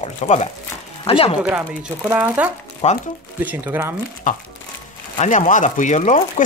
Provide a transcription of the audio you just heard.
Vabbè. Andiamo. 200 grammi di cioccolata. Quanto? 200 grammi. Ah. Andiamo ad aprirlo.